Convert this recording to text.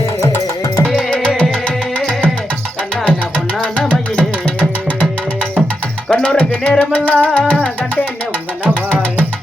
கண்ணான பொன்னான மயிலே, கண்ணுறங்கு நேரமெல்லாம் கண்டேனே உங்க நவால்.